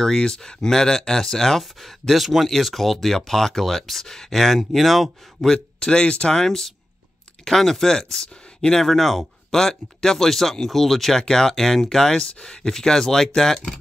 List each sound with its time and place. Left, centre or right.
0.0 s speech: centre
5.5 s speech: centre
5.9 s speech: left